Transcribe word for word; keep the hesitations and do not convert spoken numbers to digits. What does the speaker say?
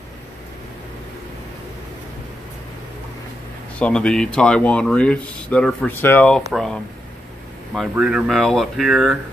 Some of the Taiwan reefs that are for sale from my breeder male up here.